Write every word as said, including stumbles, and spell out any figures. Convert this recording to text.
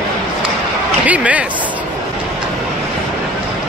He missed.